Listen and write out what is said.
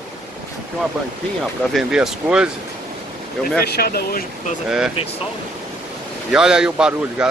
Aqui uma banquinha para vender as coisas. É fechada hoje por causa que não tem sol, né? E olha aí o barulho, galera.